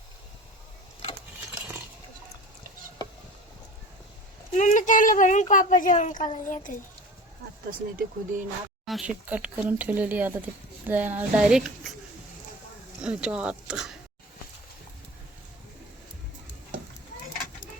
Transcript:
Mummy, त्यांना भरून पापा जेवण करायला येते. आत्ताच नाही ते खुदी ना. अशी कट करून ठेवलेली आहे. आता ते जाणार डायरेक्ट याच्यात.